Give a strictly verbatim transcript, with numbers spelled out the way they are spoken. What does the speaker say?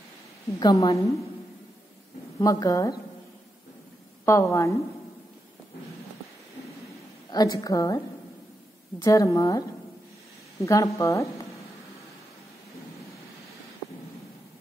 ગમન, મગર, પવન, અજગર, ઝરમર, ગણપત.